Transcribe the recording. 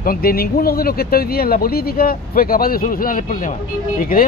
Donde ninguno de los que está hoy día en la política fue capaz de solucionar el problema. Y creemos